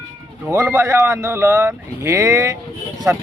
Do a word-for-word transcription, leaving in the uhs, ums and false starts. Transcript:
ढोल बजाव आंदोलन हे.